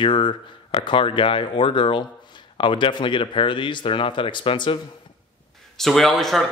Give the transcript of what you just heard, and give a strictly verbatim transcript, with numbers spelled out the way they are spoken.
You're a car guy or girl, I would definitely get a pair of these. They're not that expensive. So we always try to